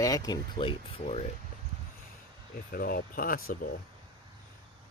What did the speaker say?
Backing plate for it, if at all possible.